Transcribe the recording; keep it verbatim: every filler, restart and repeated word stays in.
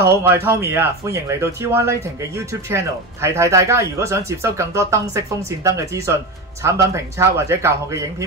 好，我係 Tommy 啊，歡迎嚟到 T Y Lighting 嘅 YouTube Channel。提提大家，如果想接收更多燈飾風扇燈嘅資訊、產品評測或者教學嘅影片。